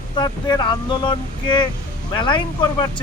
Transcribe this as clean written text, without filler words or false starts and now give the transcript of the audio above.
ডাক্তারদের আন্দোলনকে মেলাইন করবার।